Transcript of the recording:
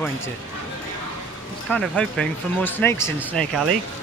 I was kind of hoping for more snakes in Snake Alley.